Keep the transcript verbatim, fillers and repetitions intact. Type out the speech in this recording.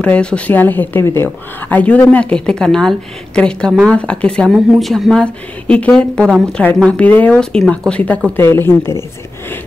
Redes sociales este video. Ayúdenme a que este canal crezca más, a que seamos muchas más y que podamos traer más videos y más cositas que a ustedes les interesen.